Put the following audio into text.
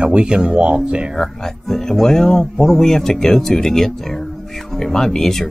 We can walk there. Well, what do we have to go through to get there? It might be easier.